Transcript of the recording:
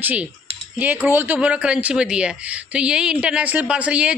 ये एक रोल तो पूरा क्रंची में दिया है। तो यही इंटरनेशनल पार्सल, ये।